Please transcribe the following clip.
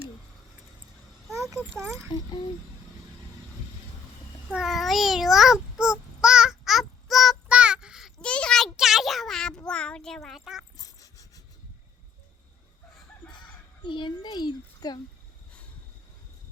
എന്താ ഇരുത്തം?